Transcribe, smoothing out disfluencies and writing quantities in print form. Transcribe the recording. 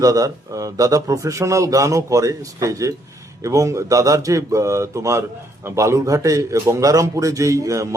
দাদা প্রফেশনাল গানও করে স্টেজে, এবং দাদার যে তোমার বালুরঘাটে গঙ্গারামপুরে যেই